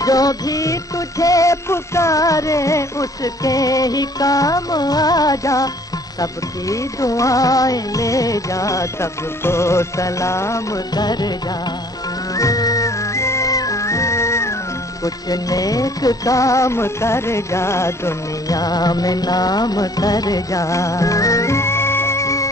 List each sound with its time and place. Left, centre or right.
0.0 s music: left
6.7 s music: left
11.0 s music: left
12.4 s music: left
15.0 s music: left
18.6 s music: left